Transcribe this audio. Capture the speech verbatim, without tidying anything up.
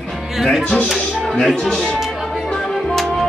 Netjes, netjes.